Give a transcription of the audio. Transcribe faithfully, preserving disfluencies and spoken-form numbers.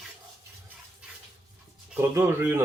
Продовжую.